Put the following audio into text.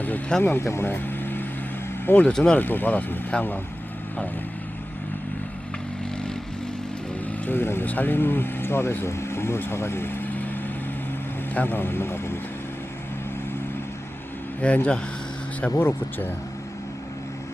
저 태양광 때문에 오늘도 전화를 또 받았습니다. 태양광 하라고. 저기는 이제 산림조합에서 건물을 사가지고 태양광을 넣는가 봅니다. 예, 이제 세보로 끝에.